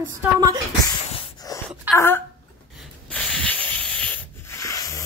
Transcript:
Stole my.